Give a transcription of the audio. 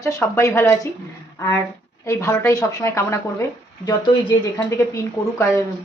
সবাই ভালো আছি। আর এই ভালোটাই সবসময় কামনা করবে, যতই যে যেখান থেকে পিন করুক। আর।